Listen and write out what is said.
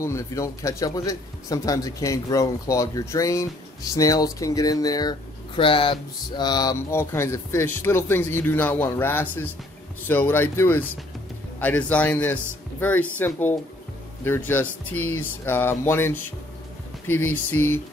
And if you don't catch up with it, sometimes it can grow and clog your drain. Snails can get in there, crabs, all kinds of fish, little things that you do not want, wrasses. So what I do is I design this very simple. They're just T's, 1-inch PVC.